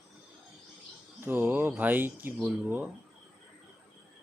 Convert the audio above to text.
তো ভাই কি বলবো।